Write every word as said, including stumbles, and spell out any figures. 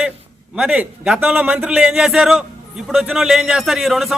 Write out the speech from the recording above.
మరి గతంలో మంత్రులు ఏం చేశారు, ఇప్పుడు వచ్చిన వాళ్ళు ఏం చేస్తారు? ఈ రెండు.